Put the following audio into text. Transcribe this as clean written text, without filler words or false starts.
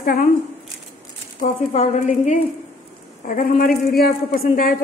का हम coffee powder लेंगे। अगर हमारी वीडियो आपको पसंद आए तो।